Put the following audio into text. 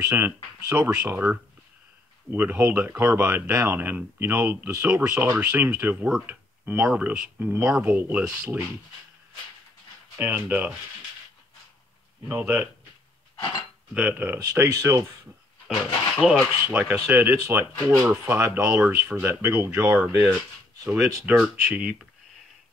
Silver solder would hold that carbide down. And you know, the silver solder seems to have worked marvelously. And you know, that Stay-Silv flux, like I said, it's like $4 or $5 for that big old jar of it. So it's dirt cheap.